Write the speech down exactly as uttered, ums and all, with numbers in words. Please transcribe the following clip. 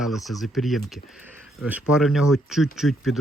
За пір'їнки. Шпари в нього чуть-чуть під.